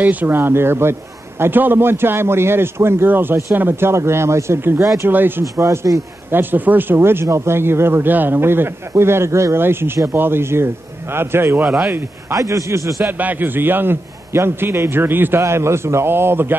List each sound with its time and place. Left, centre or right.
0.0 s a man's voice: right
5.4 s a man's voice: right
6.3 s a man's voice: right
11.6 s speech: centre
12.3 s a man's voice: right
13.2 s a man's voice: right